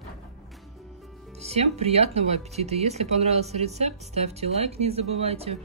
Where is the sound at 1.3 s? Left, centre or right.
Centre.